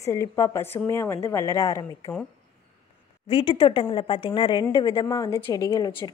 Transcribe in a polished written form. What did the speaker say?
செழிப்பாக பசுமையாக வந்து வளர ஆரம்பிக்கும். வீட்டு தோட்டங்களில் பார்த்திங்கன்னா ரெண்டு விதமாக வந்து செடிகள் வச்சுருப்போம்.